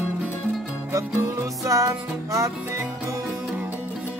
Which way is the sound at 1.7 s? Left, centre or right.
Right.